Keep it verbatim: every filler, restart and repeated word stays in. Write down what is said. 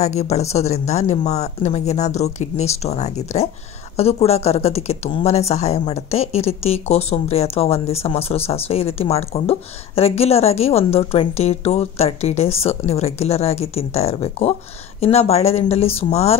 ಆಗಿ ಬಳಸೋದ್ರಿಂದ ನಿಮ್ಮ ನಿಮಗೇನಾದರೂ ಕಿಡ್ನಿ ಸ್ಟೋನ್ ಆಗಿದ್ದರೆ ಅದು ಕೂಡ ಕರಗೋದಕ್ಕೆ ತುಂಬಾ ಸಹಾಯ ಮಾಡುತ್ತೆ. ಈ ರೀತಿ ಕೋಸುಂಬರಿ ಅಥವಾ ಒಂದು ದಿವಸ ಮೊಸರು ಸಾಸಿವೆ ಈ ರೀತಿ ಮಾಡಿಕೊಂಡು ರೆಗ್ಯುಲರಾಗಿ ಒಂದು twenty two thirty days ನೀವು ರೆಗ್ಯುಲರಾಗಿ ತಿಂತಾ ಇರಬೇಕು. ಇನ್ನು ಬಾಳೆದಿಂಡಲ್ಲಿ ಸುಮಾರು.